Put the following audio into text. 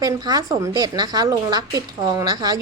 เป็นพระสมเด็จนะคะ ลงรักปิดทองนะคะ